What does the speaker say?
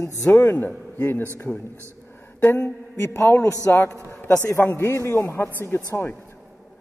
Söhne jenes Königs. Denn, wie Paulus sagt, das Evangelium hat sie gezeugt.